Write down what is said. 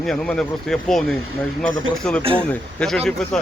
Ні, ну в мене просто є повний, треба просили повний. Я що ж і питаю.